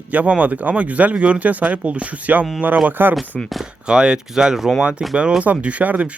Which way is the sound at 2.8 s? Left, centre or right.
Right.